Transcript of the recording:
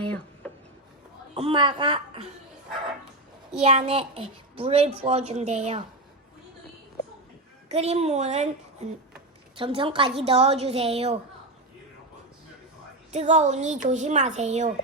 엄마가 이 안에 물을 부어준대요. 끓인 물은 점성까지 넣어주세요. 뜨거우니 조심하세요.